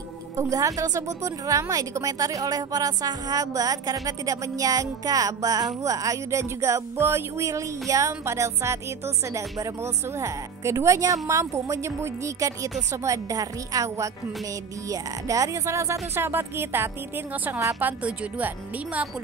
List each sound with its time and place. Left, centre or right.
0.4 s a woman's voice: right; by 19.0 s centre